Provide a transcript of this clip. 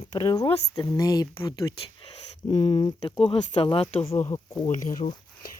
Прирости в неї будуть такого салатового кольору.